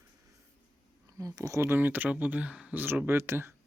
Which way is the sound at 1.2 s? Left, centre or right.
Right.